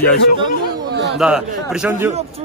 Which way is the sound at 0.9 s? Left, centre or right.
Right.